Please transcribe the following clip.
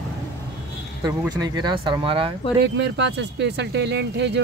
प्रभु कुछ नहीं कह रहा, शर्मा रहा है। और एक मेरे पास स्पेशल टैलेंट है जो।